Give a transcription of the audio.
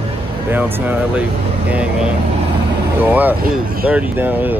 Downtown LA gang, man. Yo, it is dirty down here.